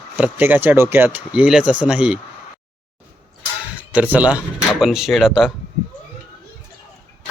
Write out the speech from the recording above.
प्रत्येकाच्या डोक्यात येईलच असं नाही. तर चला, आपण शेड आता.